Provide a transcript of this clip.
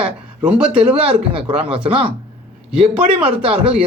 ரொம்ப தெளிவாக இருக்குங்க குர்ஆன் வசனம். எப்படி மறுத்தார்கள்?